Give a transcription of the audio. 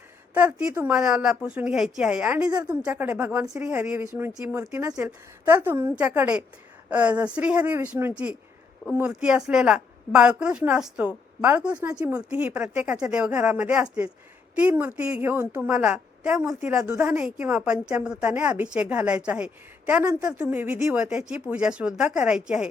तर ती तुम्हाला पुसून घ्यायची आहे. आणि जर तुमच्याकडे भगवान श्रीहरी विष्णूंची मूर्ती नसेल तर तुमच्याकडे श्रीहरी विष्णूंची मूर्ती असलेला बाळकृष्ण असतो. बाळकृष्णाची मूर्ती ही प्रत्येकाच्या देवघरामध्ये असतेच. ती मूर्ती घेऊन तुम्हाला त्या मूर्तीला दुधाने किंवा पंचामृताने अभिषेक घालायचा आहे. त्यानंतर तुम्ही विधिवत त्याची पूजासुद्धा करायची आहे.